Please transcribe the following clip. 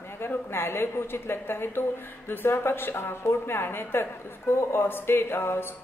अगर न्यायालय को उचित लगता है तो दूसरा पक्ष कोर्ट में आने तक उसको स्टे।